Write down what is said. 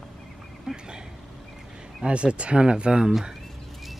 There's a ton of